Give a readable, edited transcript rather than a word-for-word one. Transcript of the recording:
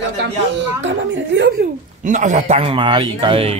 Cama, mira el diablo. No, o sea, tan marica,